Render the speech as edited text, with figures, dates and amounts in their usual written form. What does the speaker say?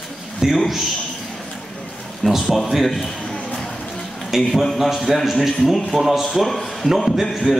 Deus não se pode ver. Enquanto nós estivermos neste mundo com o nosso corpo, não podemos ver.